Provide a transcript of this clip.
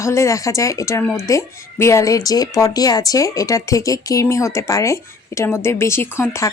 তাহলে দেখা যায় এটার মধ্যে বিড়ালের যে পটি আছে এটার থেকে কৃমি হতে পারে। এটার মধ্যে বেশিক্ষণ।